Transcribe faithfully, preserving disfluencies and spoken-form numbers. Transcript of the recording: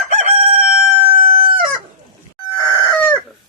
(no speech)